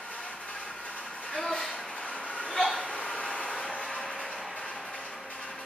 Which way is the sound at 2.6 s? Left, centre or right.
Centre.